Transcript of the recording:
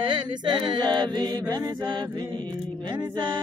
Beni sevi, beni sevi, beni sevi.